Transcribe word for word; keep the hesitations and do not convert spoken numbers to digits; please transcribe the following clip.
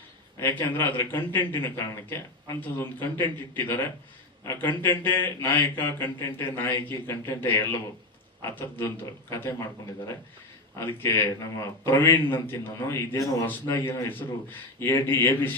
ಯಾಕೆಂದ್ರೆ ಅದರ ಕಂಟೆಂಟಿನ ಕಾರಣಕ್ಕೆ. ಅಂಥದ್ದೊಂದು ಕಂಟೆಂಟ್ ಇಟ್ಟಿದ್ದಾರೆ. ಆ ಕಂಟೆಂಟೇ ನಾಯಕ, ಕಂಟೆಂಟೇ ನಾಯಕಿ, ಕಂಟೆಂಟೇ ಎಲ್ಲವೂ. ಆ ಥರದ್ದೊಂದು ಕತೆ ಮಾಡ್ಕೊಂಡಿದ್ದಾರೆ. ಅದಕ್ಕೆ ನಮ್ಮ ಪ್ರವೀಣ್ ಅಂತೀನಿ ನಾನು. ಇದೇನೋ ಹೊಸದಾಗಿ ಏನೋ ಹೆಸರು A D A B C.